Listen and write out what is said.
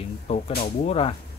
Tuột cái đầu búa ra.